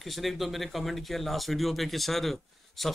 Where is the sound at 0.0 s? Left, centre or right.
Centre.